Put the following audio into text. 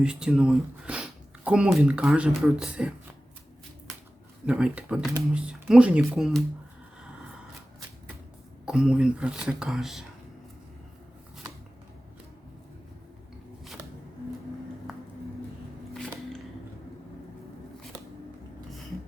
Стіною. Кому він каже про це? Давайте подивимося. Може, нікому. Кому він про це каже?